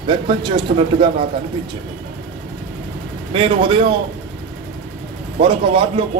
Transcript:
వ్యక్తం చేస్తున్నట్టుగా నాకు అనిపించింది. నేను ఉదయం మరొక వార్డులో.